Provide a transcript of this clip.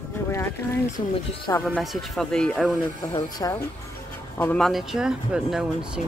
Here we are, guys, and we just have a message for the owner of the hotel or the manager, but no one seems.